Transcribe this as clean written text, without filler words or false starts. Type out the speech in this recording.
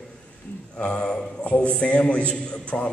Whole families promised.